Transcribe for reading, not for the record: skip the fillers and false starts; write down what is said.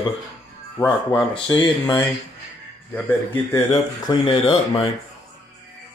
Rockwilder shed, man. Y'all better get that up and clean that up, man.